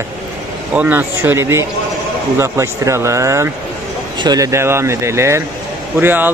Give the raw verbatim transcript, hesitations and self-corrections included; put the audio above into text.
Ondan sonra şöyle bir uzaklaştıralım. Şöyle devam edelim. Buraya.